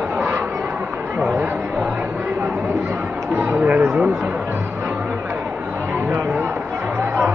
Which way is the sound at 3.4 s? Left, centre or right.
Right.